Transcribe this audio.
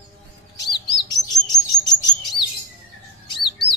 (no speech)